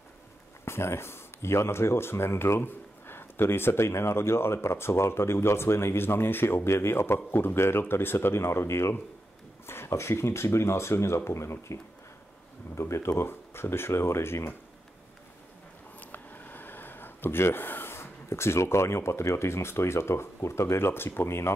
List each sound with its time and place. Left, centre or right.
0.7 s speech: left
16.0 s speech: left